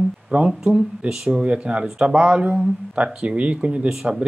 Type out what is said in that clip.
Pronto, deixa eu ir aqui na área de trabalho. Tá aqui o ícone, deixa eu abrir.